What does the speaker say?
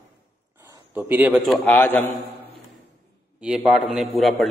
तो प्रिय बच्चों, आज हम ये पाठ हमने पूरा पढ़।